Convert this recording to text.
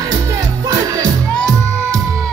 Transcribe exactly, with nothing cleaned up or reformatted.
¡Fuerte!